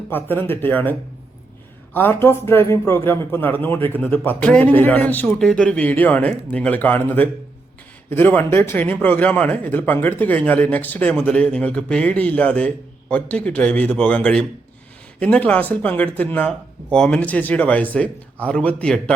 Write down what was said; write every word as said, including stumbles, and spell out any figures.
പത്തനംതിട്ടയാണ്. Art of driving programme ഇപ്പോൾ നടന്നുകൊണ്ടിരിക്കുന്നത് പത്തനംതിട്ടയിലാണ്. Shoot ചെയ്തൊരു വീഡിയോ ആണ് നിങ്ങൾ കാണുന്നത്. ഇതൊരു one day training പ്രോഗ്രാമാണ്. ഇതിൽ പങ്കെടുത്തു കഴിഞ്ഞാൽ നെക്സ്റ്റ് ഡേ മുതൽ നിങ്ങൾക്ക് പേടിയില്ലാതെ ഒറ്റയ്ക്ക് ഡ്രൈവ് ചെയ്ത് പോകാൻ കഴിയും. ഇന്ന് ക്ലാസ്സിൽ പങ്കെടുത്തിരുന്ന ഓമന ചേച്ചിയുടെ വയസ്സ് അറുപത്തിയെട്ട്.